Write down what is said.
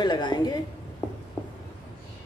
लगाएंगे।